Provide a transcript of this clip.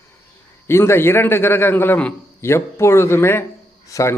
இந்த இரண்டு கிரகங்களும் எப்பொழுதுமே சனி.